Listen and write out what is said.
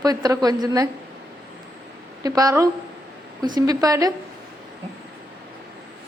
ഇത്ര കൊഞ്ചുന്നേ? പാറു കുശുമ്പിപ്പാട്.